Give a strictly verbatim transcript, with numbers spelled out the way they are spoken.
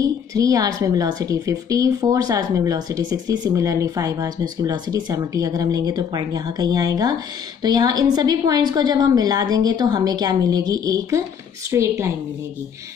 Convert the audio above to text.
Three hours में velocity fifty, four hours में velocity sixty, similarly five hours में उसकी वेलोसिटी सेवेंटी अगर हम लेंगे तो पॉइंट यहाँ कहीं आएगा। तो यहाँ इन सभी पॉइंट्स को जब हम मिला देंगे तो हमें क्या मिलेगी, एक स्ट्रेट लाइन मिलेगी।